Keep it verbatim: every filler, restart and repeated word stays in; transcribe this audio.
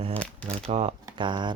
นะฮะ แล้วก็การ์ด